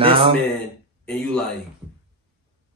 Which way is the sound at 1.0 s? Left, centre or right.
Centre.